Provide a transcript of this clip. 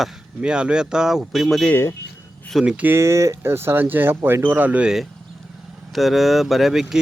मी आलो आहे आता हुपरीमध्ये सुनके सरांच्या ह्या पॉईंटवर आलो आहे. तर बऱ्यापैकी.